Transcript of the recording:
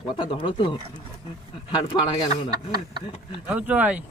কথা ধরো তো, আর পারা গেল না। ভাই।